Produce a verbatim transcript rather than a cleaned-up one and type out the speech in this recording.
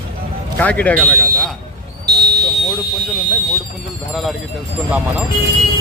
కాకిడేగమే కదా. సో మూడు పుంజులు ఉన్నాయి. మూడు పుంజుల ధరలు అడిగి తెలుసుకుందాం మనం.